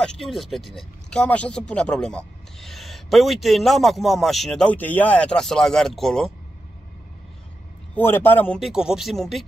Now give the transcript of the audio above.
Știu despre tine. Cam așa se punea problema. Păi uite, n-am acum mașină, dar uite, e aia trasă la gard colo. O reparăm un pic, o vopsim un pic.